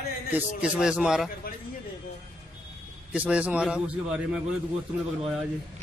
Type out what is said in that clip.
किस वजह से मारा? किस वजह से मारा? गोश्त के बारे में बोले तो गोश्त तुमने पकड़वाया जी।